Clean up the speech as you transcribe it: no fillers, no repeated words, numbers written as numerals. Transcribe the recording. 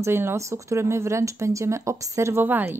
Losu, które my wręcz będziemy obserwowali.